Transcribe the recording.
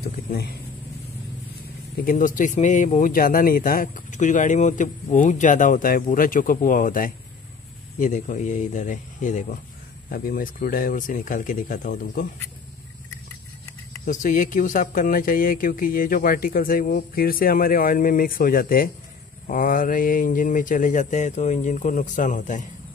तो कितने, लेकिन दोस्तों इसमें बहुत ज़्यादा नहीं था, कुछ कुछ गाड़ी में होते बहुत ज़्यादा होता है, पूरा चोकअप हुआ होता है। ये देखो, ये इधर है, ये देखो। अभी मैं स्क्रू ड्राइवर से निकाल के दिखाता हूँ तुमको। दोस्तों ये क्यों साफ़ करना चाहिए, क्योंकि ये जो पार्टिकल्स है वो फिर से हमारे ऑयल में मिक्स हो जाते हैं और ये इंजन में चले जाते हैं, तो इंजन को नुकसान होता है।